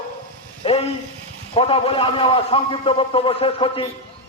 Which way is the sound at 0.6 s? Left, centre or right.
Left.